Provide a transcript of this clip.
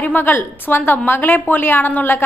മരുമകൾ സ്വന്തം മകളെ പോലെയാണെന്നുള്ള.